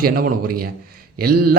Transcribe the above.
என்ன பண்ண போகிறீங்க? எல்லாம்.